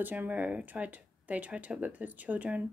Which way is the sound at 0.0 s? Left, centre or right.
Right.